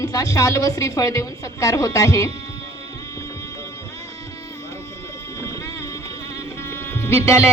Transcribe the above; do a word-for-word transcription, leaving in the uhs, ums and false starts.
यांचा शाल व श्रीफळ देऊन सत्कार होत आहे. विद्यालय.